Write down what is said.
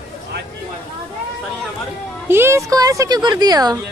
ये इसको ऐसे क्यों कर दिया?